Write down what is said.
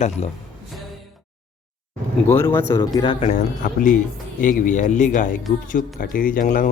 आसलो. गोरवां चरोवपी राखण्यान आपली एक वियेल्ली गाय गुपचूप कांटेरी जंगलान.